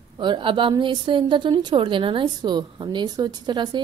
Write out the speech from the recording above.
और अब हमने इससे अंदर तो नहीं छोड़ देना ना इसको, हमने इसको अच्छी तरह से।